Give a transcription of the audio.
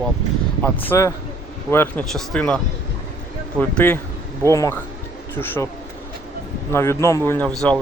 А це верхня частина плити, бомах, цю, що на відновлення взяли.